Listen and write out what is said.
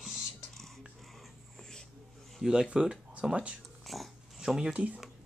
You like food so much? Show me your teeth.